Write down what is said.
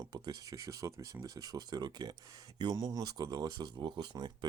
По 1686 роки і умовно складалася з двох основних.